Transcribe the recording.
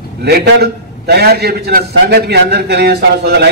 Letter తయారు చేయించిన సంగతి మీ అందరికి తెలియజేస్తాను సోదరులు.